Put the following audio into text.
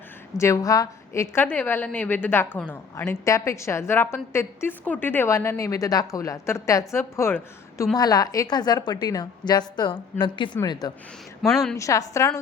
जेव्हा एका देवाला नैवेद्य दाखवणं आणि त्यापेक्षा जर आपण 33 कोटी देवांना नैवेद्य दाखवला तर त्याचं फळ तुम्हाला 1000 पटीनं जास्त नक्कीच मिळतं. म्हणून शास्त्रानुसार.